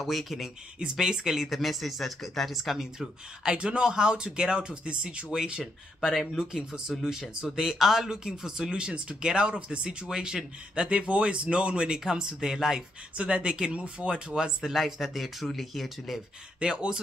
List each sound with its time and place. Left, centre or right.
0.0 s speech: centre
0.7 s speech: centre
1.6 s speech: centre
3.4 s speech: right
5.9 s speech: centre
6.3 s speech: centre
10.0 s speech: centre
13.1 s speech: right
14.0 s speech: centre
16.5 s speech: right